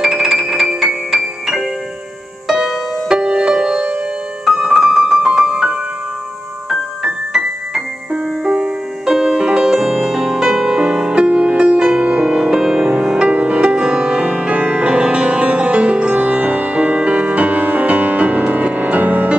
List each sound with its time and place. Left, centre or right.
0.0 s music: centre
4.5 s keyboard: centre
5.2 s music: centre
8.1 s music: right
12.3 s music: centre; by 19.3 s right